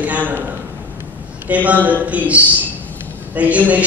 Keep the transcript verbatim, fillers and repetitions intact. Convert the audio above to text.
Canada. They wanted peace, that you make.